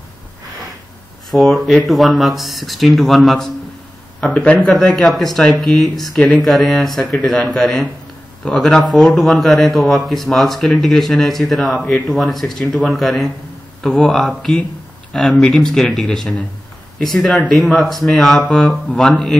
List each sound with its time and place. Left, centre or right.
1.3 s a man's voice: centre
4.2 s a man's voice: centre
6.1 s speech: centre
6.4 s a man's voice: centre